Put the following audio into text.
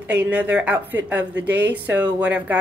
Another outfit of the day. So what I've got